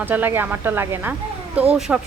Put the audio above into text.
মজা লাগে, আমারটা লাগে না। তো ও সব।